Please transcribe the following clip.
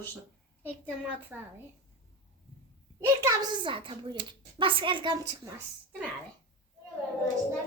Reklam at abi. Reklamsız zaten bugün. Başka reklam çıkmaz. Değil mi abi? Merhaba arkadaşlar.